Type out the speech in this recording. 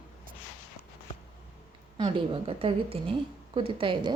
ನೋಡಿ, ಇವಾಗ ತೆಗಿತೀನಿ, ಕುದೀತಾ ಇದೆ.